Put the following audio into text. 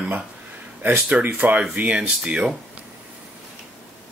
S35VN steel.